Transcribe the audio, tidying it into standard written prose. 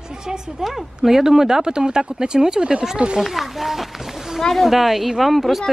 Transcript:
Сейчас сюда? Ну, я думаю, да, потом вот так вот натянуть вот эту штуку. Да, и вам просто.